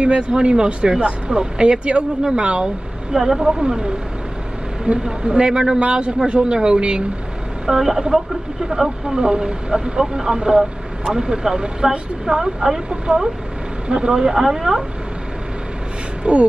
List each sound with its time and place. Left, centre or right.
0.0 s speech: right
3.1 s speech: centre
7.6 s speech: centre
13.1 s speech: right
14.1 s speech: centre
16.3 s speech: right